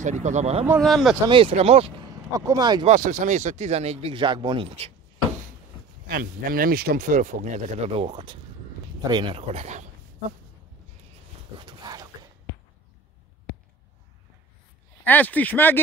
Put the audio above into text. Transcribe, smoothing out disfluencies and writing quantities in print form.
Szedik az abba. Hát most nem veszem észre most, akkor már így azt veszem észre, hogy 14 bigzsákból nincs. Nem is tudom fölfogni ezeket a dolgokat. Tréner kollégám. Ha? Gratulálok. Ezt is meg.